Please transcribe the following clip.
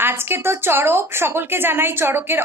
আজকে তো চড়ক, সকলকে জানাই চড়কের।